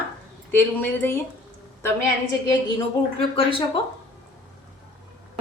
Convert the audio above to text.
તેલ ઉમેરી દઈએ. તમે આની જગ્યાએ ઘીનો પણ ઉપયોગ કરી શકો.